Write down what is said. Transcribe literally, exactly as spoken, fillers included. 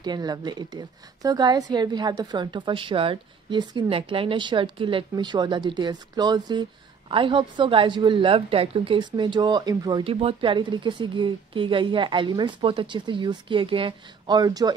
And lovely it is. So guys, here we have the front of a shirt. ये इसकी neckline है shirt की। Let me show the details closely. I hope so guys you will love that, क्योंकि इसमें जो embroidery बहुत प्यारी तरीके से की गई है, एलिमेंट्स बहुत अच्छे से यूज़ किए गए हैं और जो।